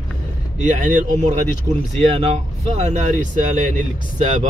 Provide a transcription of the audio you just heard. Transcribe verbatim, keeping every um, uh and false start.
يعني الأمور غادي تكون مزيانه. فأنا رسالة يعني للكسابه.